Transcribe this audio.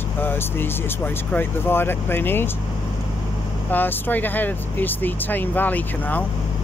It's the easiest way to create the viaduct they need. Straight ahead is the Tame Valley Canal.